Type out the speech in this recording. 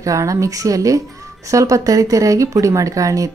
ಮಿಕ್ಸಿಯಲ್ಲಿ ಸ್ವಲ್ಪ ತರಿ ತರಿಯಾಗಿ ಪುಡಿ ಮಾಡ್ಕೊಳ್ಳೋಣ.